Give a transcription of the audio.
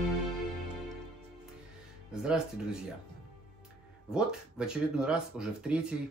Здравствуйте, друзья! Вот в очередной раз, уже в третий,